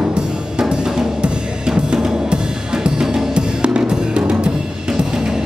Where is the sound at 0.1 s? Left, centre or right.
Centre.